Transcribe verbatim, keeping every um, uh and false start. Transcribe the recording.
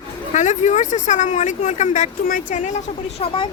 Hello viewers, আসসালামু আলাইকুম, welcome back to my channel. আশা করি সবাই।